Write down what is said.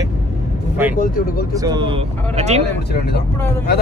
கொளுத்தி விடு, கொளுத்தி. ஸோ முடிச்சிட வேண்டியதான்.